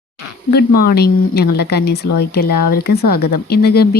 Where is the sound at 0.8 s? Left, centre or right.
Left.